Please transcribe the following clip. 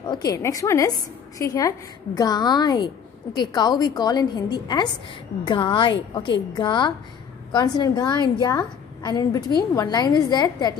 Okay, next one is, see here, gaay. Okay, cow we call in Hindi as gaay. Okay, ga, consonant ga and ya, and in between one line is there. That